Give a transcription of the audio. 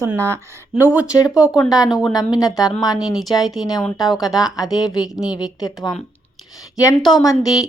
నువ్వు చెడిపోకుండా నువ్వు నమ్మిన ధర్మాన్ని, నిజాయితీనే ఉంటావు కదా, అదే నీ వ్యక్తిత్వం. ఎంతోమంది.